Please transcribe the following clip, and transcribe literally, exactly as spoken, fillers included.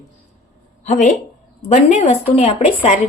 હવે બંને વસ્તુને આપણે સારી